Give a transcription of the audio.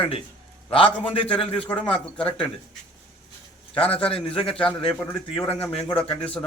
అండి. రాకముందే చర్యలు తీసుకోవడం మాకు కరెక్ట్ అండి. చాలా చాలా నిజంగా చాలా రేపటి నుండి తీవ్రంగా మేము కూడా ఖండిస్తున్నాం.